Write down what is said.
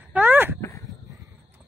Ah!